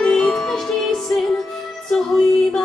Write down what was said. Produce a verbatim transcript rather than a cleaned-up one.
Mít každý syn, co ho jí má.